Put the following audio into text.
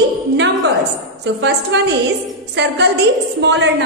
Numbers. So first one is circle the smaller number.